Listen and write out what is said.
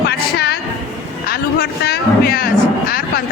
পাট শাক, আলু ভর্তা, পেঁয়াজ আর পান্তা।